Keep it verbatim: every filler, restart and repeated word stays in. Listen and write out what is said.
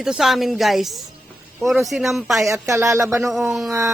Dito sa amin, guys. Puro sinampay at kalalaban noong ah,